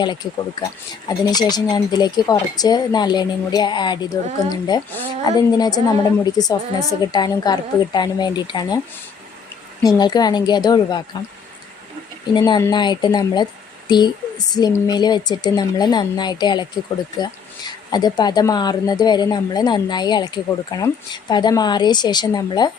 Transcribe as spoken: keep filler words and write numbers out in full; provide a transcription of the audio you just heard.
ഇളക്കി കൊടുക്കുക. അതിനുശേഷം ഞാൻ ഇതിലേക്ക് കുറച്ച് നല്ലെണ്ണയും കൂടി ആഡ് ചെയ്ത് കൊടുക്കുന്നുണ്ട്. അതെന്തിനാ വെച്ചാൽ നമ്മുടെ മുടിക്ക് സോഫ്റ്റ്നെസ് കിട്ടാനും കറുപ്പ് കിട്ടാനും വേണ്ടിയിട്ടാണ്. നിങ്ങൾക്ക് വേണമെങ്കിൽ അത് ഒഴിവാക്കാം. പിന്നെ നന്നായിട്ട് നമ്മൾ തീ സ്ലിമ്മിൽ വെച്ചിട്ട് നമ്മൾ നന്നായിട്ട് ഇളക്കി കൊടുക്കുക. അത് പത മാറുന്നത് വരെ നമ്മൾ നന്നായി ഇളക്കി കൊടുക്കണം. പത മാറിയ ശേഷം നമ്മൾ.